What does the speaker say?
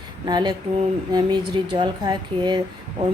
নাহলে একটু মিজরির জল খায়, খেয়ে ওর।